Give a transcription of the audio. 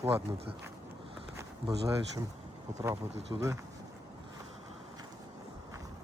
Ускладнити бажаючим потрапити туди.